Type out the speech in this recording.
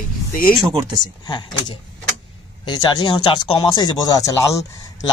তো এই শো করতেছে। হ্যাঁ, এই যে চার্জিং, এখন চার্জ কম আছে, এই যে বোঝা যাচ্ছে লাল।